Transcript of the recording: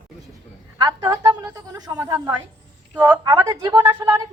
আত্মহত্যা মূলত কোনো সমাধান নয়। তো আমাদের জীবন আসলে অনেক।